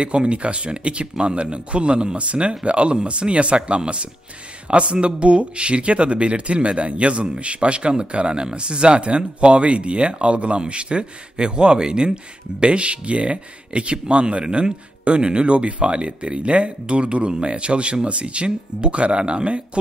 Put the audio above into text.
Telekomünikasyon ekipmanlarının kullanılmasını ve alınmasını yasaklanması. Aslında bu şirket adı belirtilmeden yazılmış başkanlık kararnamesi zaten Huawei diye algılanmıştı ve Huawei'nin 5G ekipmanlarının önünü lobi faaliyetleriyle durdurulmaya çalışılması için bu kararname